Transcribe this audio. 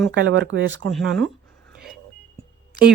నిమ్మకాయల వరకు వేసుకుంటున్నాను. ఈ